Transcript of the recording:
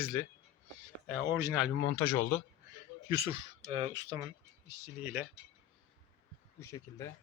Orijinal bir montaj oldu. Yusuf ustamın işçiliğiyle bu şekilde.